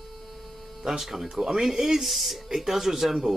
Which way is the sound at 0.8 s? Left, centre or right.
Centre.